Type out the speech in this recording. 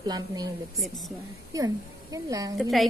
Plump na yung lips mo. Yun. Yun lang. To try.